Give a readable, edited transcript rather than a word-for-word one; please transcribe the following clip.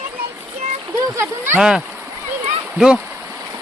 हा, धू.